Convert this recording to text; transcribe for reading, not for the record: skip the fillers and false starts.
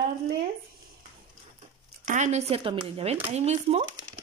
Ah, no es cierto, miren, ya ven, ahí mismo.